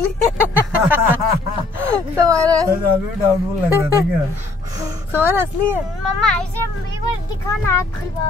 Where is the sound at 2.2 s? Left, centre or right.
Centre.